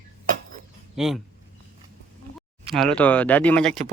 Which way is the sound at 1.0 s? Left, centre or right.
Centre.